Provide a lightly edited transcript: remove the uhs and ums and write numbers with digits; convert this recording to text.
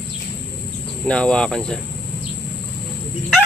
Hinahawakan siya.